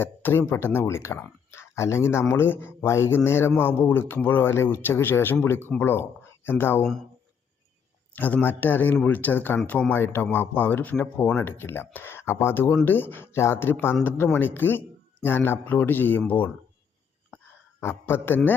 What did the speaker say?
എത്രയും പെട്ടെന്ന് വിളിക്കണം. അല്ലെങ്കിൽ നമ്മൾ വൈകുന്നേരം ആകുമ്പോൾ വിളിക്കുമ്പോഴോ അല്ലെങ്കിൽ ഉച്ചയ്ക്ക് ശേഷം വിളിക്കുമ്പോഴോ എന്താവും, അത് മറ്റാരെങ്കിലും വിളിച്ചത് കൺഫേം ആയിട്ടാവും. അപ്പോൾ അവർ പിന്നെ ഫോൺ എടുക്കില്ല. അപ്പോൾ അതുകൊണ്ട് രാത്രി 12 മണിക്ക് ഞാൻ അപ്ലോഡ് ചെയ്യുമ്പോൾ അപ്പം തന്നെ.